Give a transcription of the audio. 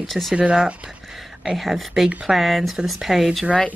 To set it up. I have big plans for this page right